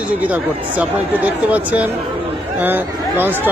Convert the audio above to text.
প্রতিযোগিতা করতেছে। আপনারা একটু দেখতে পাচ্ছেন লঞ্চটা।